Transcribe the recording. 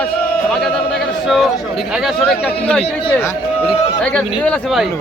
বাঘা যাবেন 1100, 1100 টাকা কি হয়েছে? 1100 আছে ভাই।